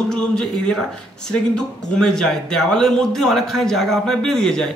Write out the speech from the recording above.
Two room যে এরিয়াটা সেটা কিন্তু কমে যায়, দেওয়ালের মধ্যে অনেকখানি জায়গা আপনার বেরিয়ে যায়।